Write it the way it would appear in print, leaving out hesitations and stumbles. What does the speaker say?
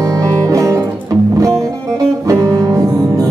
(no speech)